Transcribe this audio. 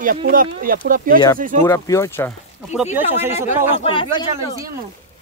Y a pura piocha se hizo. Pura piocha. A pura piocha se hizo todo. A pura piocha lo hicimos.